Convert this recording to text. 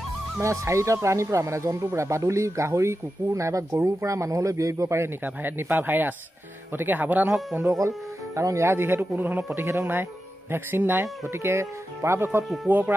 মানে চাৰিটা প্ৰাণীৰ পৰা, মানে জন্তুৰ পৰা, বাদুলি, গাহৰি, কুকুৰ নাইবা গৰুৰ পৰা মানুহলৈ বিয়পিব পাৰে নিপা ভাইৰাছ। গতিকে সাৱধান হওক বন্ধুসকল, কাৰণ ইয়াৰ যিহেতু কোনো ধৰণৰ প্ৰতিষেধক নাই, ভেকচিন নাই, গতিকে পৰাপক্ষত কুকুৰৰ পৰা।